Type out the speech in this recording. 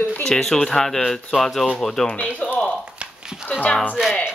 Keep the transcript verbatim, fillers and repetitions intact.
结束他的抓周活动了。没错，就这样子哎。